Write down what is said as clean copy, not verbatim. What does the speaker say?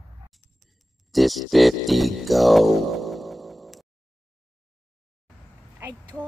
This 50 go. I told.